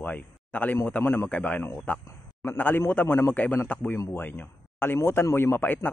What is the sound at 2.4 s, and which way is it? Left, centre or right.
Speech, left.